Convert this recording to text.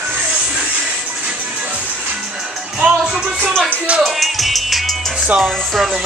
Oh, someone stole my kill! Song from